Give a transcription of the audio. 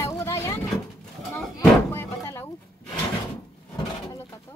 La U da ya no. No, no puede pasar la U. Solo pasó.